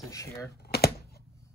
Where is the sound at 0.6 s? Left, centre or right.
Left.